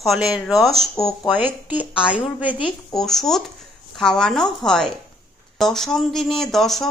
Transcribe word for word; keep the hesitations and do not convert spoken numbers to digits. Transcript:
ফলের রস ও কয়েকটি আয়ুর্বেদিক ওষুধ খাওয়ানো হয়। দশম দিনে দশম।